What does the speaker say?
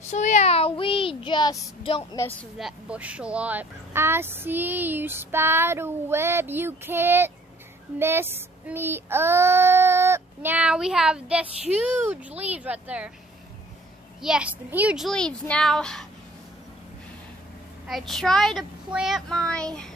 So yeah, we just don't mess with that bush a lot. I see you, spider web, you can't mess me up. Now we have this huge leaves right there. Yes, the huge leaves. Now, I try to plant my